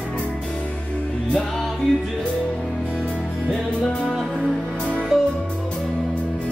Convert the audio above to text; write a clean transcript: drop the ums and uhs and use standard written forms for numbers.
I love you day and night. Oh.